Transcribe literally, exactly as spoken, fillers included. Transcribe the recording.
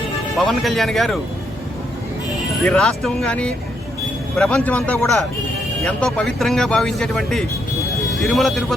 పవన్ కళ్యాణ్ గారు ఈ రాష్ట్రం కానీ ప్రపంచమంతా కూడా ఎంతో పవిత్రంగా భావించేటువంటి తిరుమల తిరుపతి.